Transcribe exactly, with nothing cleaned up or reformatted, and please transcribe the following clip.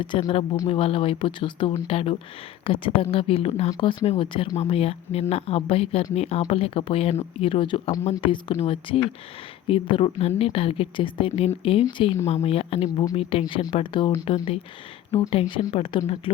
చంద్ర భూమి వాళ్ళ వైపు చూస్తూ ఉంటాడు. ఖచ్చితంగా వీళ్ళు నా కోసమే వచ్చారు మామయ్య. నిన్న అబ్బాయి గారిని ఆపలేకపోయాను. ఈరోజు అమ్మని తీసుకుని వచ్చి ఇద్దరు నన్నే టార్గెట్ చేస్తే నేను ఏం చేయను మామయ్య అని భూమి టెన్షన్ పడుతూ ఉంటుంది. నువ్వు టెన్షన్ పడుతున్నట్లు.